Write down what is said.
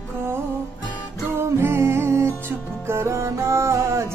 को तुम्हें चुप कराना।